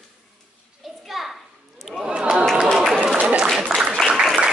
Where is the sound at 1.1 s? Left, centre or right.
Centre.